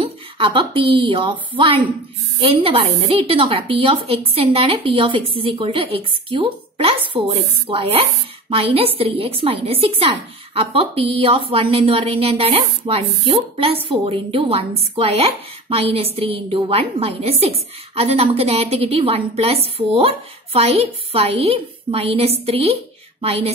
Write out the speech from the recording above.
അപ്പൊ P of 1 എന്ന് പറയുന്നത് ഇട്ട് നോക്കണം. P of X എന്താണ്? P of x is equal to x cube plus 4 x square minus 3 x minus 6 ആണ്. അപ്പൊ P of 1 എന്ന് പറഞ്ഞു കഴിഞ്ഞാൽ എന്താണ്? 1 cube plus 4 into 1 square minus 3 into 1 minus 6. അത് നമുക്ക് നേരത്തെ കിട്ടി. 1 plus 4 5 5 minus 3 minus.